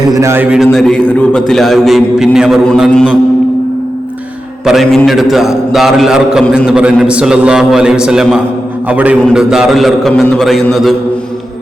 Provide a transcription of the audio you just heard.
ഇതിനായി വീഴുന്ന രൂപത്തിലാവുകയും പിന്നെ അവർ ഉണർന്ന് പറയും, ഇന്നടുത്ത് ദാറുൽ അർക്കം എന്ന് പറയുന്ന നബി സല്ലല്ലാഹു അലൈഹി വസല്ലമ അവിടെയുണ്ട്. ദാറുൽ അർക്കം എന്ന് പറയുന്നത്